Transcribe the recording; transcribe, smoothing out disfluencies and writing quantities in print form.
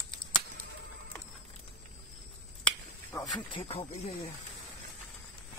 काफ़ी थिक हो गई है ये।